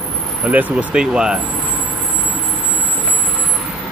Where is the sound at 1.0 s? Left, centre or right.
Centre.